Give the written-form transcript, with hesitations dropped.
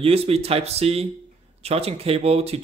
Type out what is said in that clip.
USB Type-C charging cable to